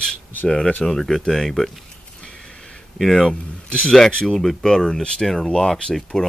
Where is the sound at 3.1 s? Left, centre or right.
Left.